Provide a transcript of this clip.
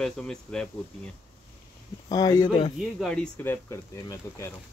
पैसों में स्क्रैप होती हैं। हाँ ये तो है। ये गाड़ी स्क्रैप करते हैं, मैं तो कह रहा हूँ।